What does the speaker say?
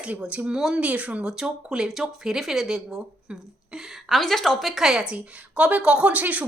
বলছি, মন দিয়ে শুনবো, চোখ খুলে চোখ ফেরে ফেরে দেখবো। আমি জাস্ট অপেক্ষায় আছি কবে কখন সেই।